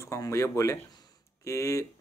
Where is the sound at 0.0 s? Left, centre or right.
Left.